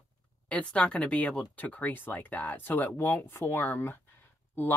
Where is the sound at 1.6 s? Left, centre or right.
Left.